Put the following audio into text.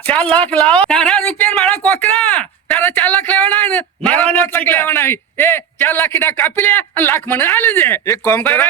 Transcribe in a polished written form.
4 લાખ લાવો. તારા રૂપિયા મારા કોકરા. તારા 4 લાખ લેવાના ને મારા 5 લાખ લેવાના જ છે. લેવાના. એ 4 લાખ ના કાપી લે અને લાખ મને આલી દે. એક કામ કરો.